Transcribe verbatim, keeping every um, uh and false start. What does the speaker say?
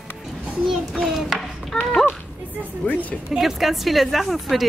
Hier gibt's. Ah, Oh, hier gibt es ganz viele Sachen für dich.